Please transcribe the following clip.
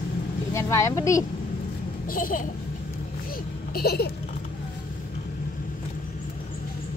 Chị nhặt vải em vứt đi.